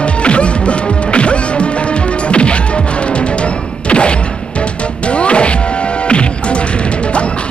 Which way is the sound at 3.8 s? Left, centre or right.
Left.